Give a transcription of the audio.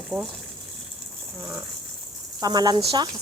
Ko. Pamalansya.